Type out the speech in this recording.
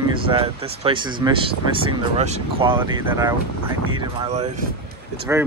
Is that this place is missing the Russian quality that I need in my life. It's very